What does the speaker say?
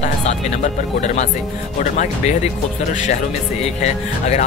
है सातवें नंबर पर कोडरमा से। कोडरमा एक बेहद ही खूबसूरत शहरों में से एक है। अगर